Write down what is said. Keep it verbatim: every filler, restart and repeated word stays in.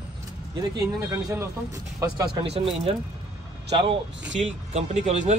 ये देखिए इंजन का कंडीशन दोस्तों, first class condition में इंजन, चारों सील कंपनी के ओरिजिनल।